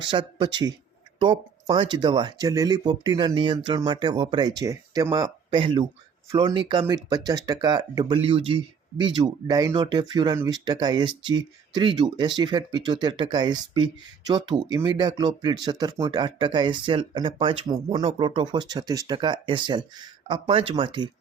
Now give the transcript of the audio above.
વરસાદ પછી ટોપ 5 દવા જે લીલી પોપટીના નિયંત્રણ માટે વપરાય છે તેમાં પહેલું ફ્લોનિકામિડ 50% WG, બીજું ડાયનોટેફ્યુરાન 20% SG, ત્રીજું એસીફેટ 75% SP, ચોથું ઇમિડાક્લોપ્રિડ 17.8% SL અને પાંચમું મોનોક્રોટોફોસ 36% SL. આ પાંચમાંથી.